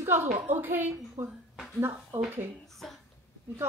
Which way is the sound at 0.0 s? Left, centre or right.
Right.